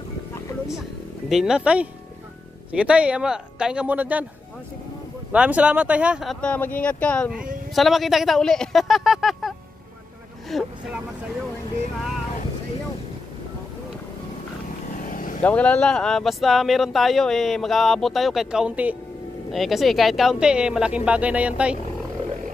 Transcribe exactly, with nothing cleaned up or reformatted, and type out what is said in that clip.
Sa kolonya. Hindi na, tay. Sige, tay, ama, kain ka muna dyan. Oh, sige mo, boss. Maraming salamat, tay, ha. At uh, mag-ingat ka. Sana makita kita uli. Salamat sa iyo, hindi maaabot sa iyo. Huwag mag-alala, ah, basta meron tayo, eh, mag-aabot tayo kahit kaunti. Eh, kasi kahit kaunti, eh, malaking bagay na yan, tay.